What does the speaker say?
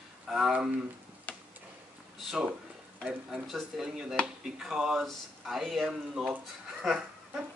So I'm just telling you that because I am not.